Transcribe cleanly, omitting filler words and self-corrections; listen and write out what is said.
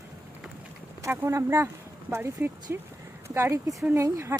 এখন আমরা বাড়ি ফিরছি, গাড়ি কিছু নেই।